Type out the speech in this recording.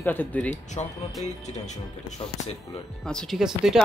কাঠের তৈরি? সম্পূর্ণটাই চিটাগং সেগুন কাঠের সব সেটগুলো আর কি। আচ্ছা ঠিক আছে, তো এটা।